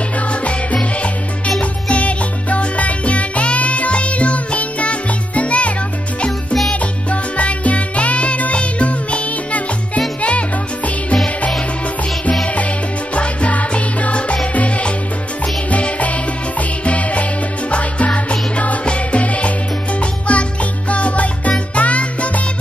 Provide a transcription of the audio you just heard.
De Belén. El lucerito mañanero ilumina mi sendero. El lucerito mañanero ilumina mi sendero. Si me ven, voy camino de Belén. Si me ven, voy camino de Belén. Mi cuatrico voy cantando, mi.